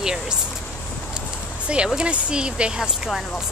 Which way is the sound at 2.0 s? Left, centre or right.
Centre.